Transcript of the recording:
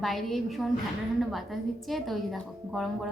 বাইরে ভীষণ ঠান্ডা ঠান্ডা বাতাস দিচ্ছে, তো ওই যে দেখো গরম গরম।